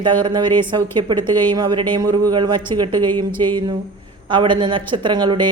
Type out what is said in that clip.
തകർന്നവരെ സൗഖ്യപ്പെടുത്തുകയും അവരുടെ മുറിവുകൾ വച്ചുകെട്ടുകയും ചെയ്യുന്നു. അവിടുന്ന് നക്ഷത്രങ്ങളുടെ